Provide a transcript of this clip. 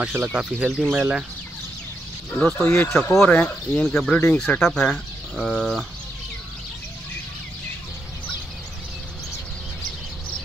माशाल्लाह काफ़ी healthy mail है। दोस्तों ये चकोर हैं, ये इनके ब्रीडिंग सेटअप है।